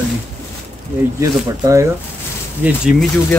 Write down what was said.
ये दुपट्टा आएगा, ये जिमी चू के।